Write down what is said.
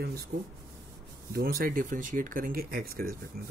हम इसको दोनों साइड डिफ्रेंशिएट करेंगे x के रिस्पेक्ट में।